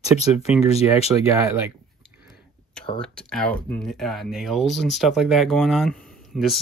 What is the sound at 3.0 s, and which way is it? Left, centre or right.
Speech, centre.